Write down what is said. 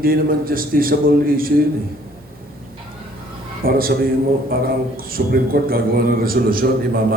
Hindi naman justiciable issue yun eh. Para sabihin mo, parang Supreme Court gagawa ng resolusyon, imama.